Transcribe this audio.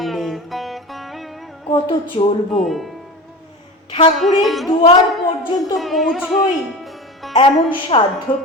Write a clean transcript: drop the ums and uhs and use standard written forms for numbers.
কত চলবো, ঠাকুরের দুয়ার পর্যন্ত পৌঁছই এমন সাধ্য।